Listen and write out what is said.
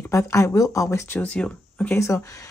But I will always choose you. Okay, so.